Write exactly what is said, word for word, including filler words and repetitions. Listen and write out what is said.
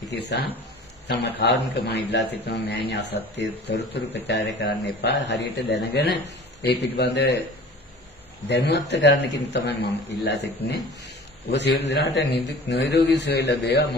ඒක නිසා තම කාරුණික මම ඉල්ලා සිටිනවා, මෑණි අසත්‍ය තොරතුරු ප්‍රචාරය කරන්න එපා. හරියට දැනගෙන ඒ පිළිබඳ දැනුවත් කරන්න කියන තමයි මම ඉල්ලා සිටින්නේ. ඔබ සියලු දෙනාට නිරෝගී සුවය ලැබේවා.